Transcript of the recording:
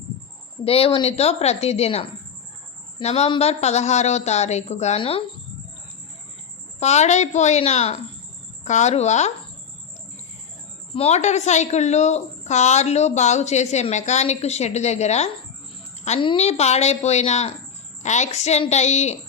దేవునితో ప్రతిదినం నవంబర్ 16వ తారీఖు గాను పాడైపోయిన కారువా? మోటార్ సైకిళ్ళు, కార్లు బాగు చేసే మెకానిక్ షెడ్ దగ్గర అన్నీ పాడైపోయిన, యాక్సిడెంట్ అయ్యి.